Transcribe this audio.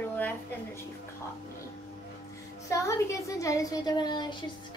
Left and then she caught me. So I hope you guys enjoyed this video. Like, share, subscribe.